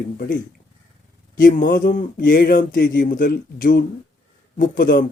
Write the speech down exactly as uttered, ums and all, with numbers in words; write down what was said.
படி இம்மாதம் ஏழாம் தேதி முதல் ஜூன் முப்பதாம்.